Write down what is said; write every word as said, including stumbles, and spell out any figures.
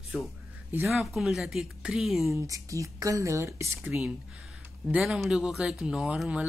सो, यहाँ आपको मिल जाती है एक थ्री इंच की colour screen. Then हम लोगों का एक नॉर्मल।